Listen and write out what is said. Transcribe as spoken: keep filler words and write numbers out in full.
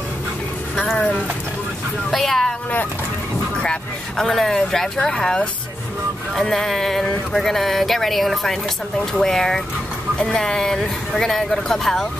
Um, but yeah, I'm gonna, crap, I'm gonna drive to her house, and then we're gonna get ready. I'm gonna find her something to wear, and then we're gonna go to Club Hell.